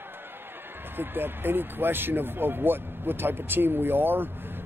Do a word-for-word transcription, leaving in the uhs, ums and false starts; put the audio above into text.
I think that any question of, of what, what type of team we are,